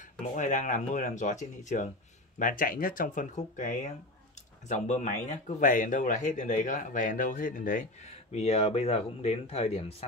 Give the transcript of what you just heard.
Mẫu này đang làm mưa làm gió trên thị trường, bán chạy nhất trong phân khúc cái dòng bơm máy nhé. Cứ về đến đâu là hết đến đấy các bạn, về đến đâu hết đến đấy. Vì bây giờ cũng đến thời điểm săn.